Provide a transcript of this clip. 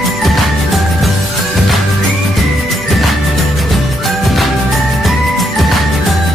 (no speech)